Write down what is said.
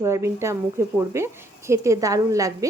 সয়াবিনটা মুখে পড়বে, খেতে দারুণ লাগবে।